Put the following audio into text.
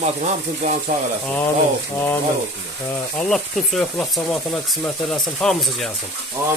Cəmaatın hamısının canı sağ eləsin. Amin. Sağ olsunlar, var olsunlar. Hə, Allah bütün Söyüqbulaq cəmaatına qismət eləsin, hamısı gəlsin. Amin.